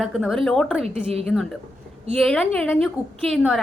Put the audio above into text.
നടക്കുന്നവർ lottery വിറ്റ് ജീവിക്കുന്നുണ്ട്. എഴഞ്ഞെഴഞ്ഞ് cook ചെയ്യുന്നവർ.